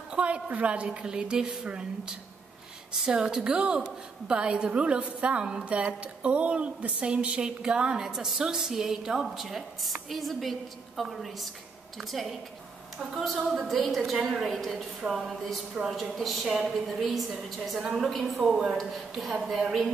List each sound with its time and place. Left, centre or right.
0.1 s a woman's voice: centre
17.7 s a woman's voice: centre
18.8 s a woman's voice: centre